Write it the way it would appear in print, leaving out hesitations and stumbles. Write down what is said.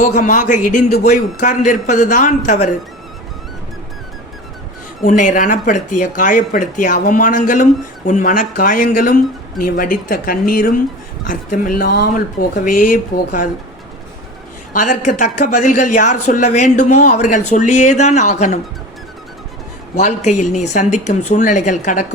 சோகமாக இடிந்து போய் உட்கார்ந்திருப்பதுதான் தவறு. உன்னை ரணப்படுத்திய காயப்படுத்திய அவமானங்களும் உன் மனக்காயங்களும் நீ வடித்த கண்ணீரும் அர்த்தமில்லாமல் போகவே போகாது. அதற்கு தக்க பதில்கள் யார் சொல்ல வேண்டுமோ அவர்கள் சொல்லியேதான் ஆகணும். வாழ்க்கையில் நீ சந்திக்கும் சூழ்நிலைகள் கடக்கும்.